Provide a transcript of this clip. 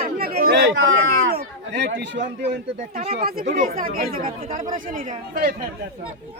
এই টিস্যু আন দিয়ে ওইতে দেখ, টিস্যু আছে। তারপরে শনিরা।